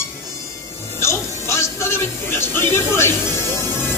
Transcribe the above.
No, basta de aventuras, no iré por ahí.